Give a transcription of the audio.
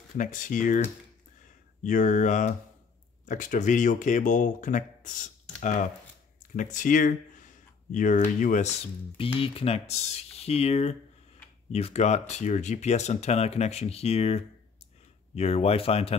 connects here. Your extra video cable connects here. Your USB connects here. You've got your GPS antenna connection here, your Wi-Fi antenna.